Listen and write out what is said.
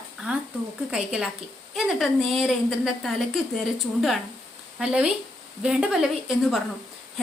ആ തോക്ക് കൈക്കലാക്കി. എന്നിട്ട് നേരെ ഇന്ദ്രന്റെ തലയ്ക്ക് നേരെ ചൂണ്ടാണ്. പല്ലവി വേണ്ട പല്ലവി എന്ന് പറഞ്ഞു.